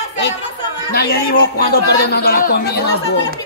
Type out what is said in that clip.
Nadie dijo cuándo perdonando la comida, vos.